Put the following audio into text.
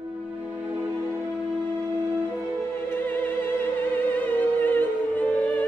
(no speech)